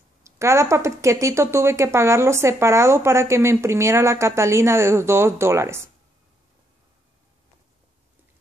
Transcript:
Cada paquetito tuve que pagarlo separado para que me imprimiera la Catalina de los $2.